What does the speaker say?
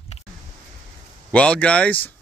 Well, guys,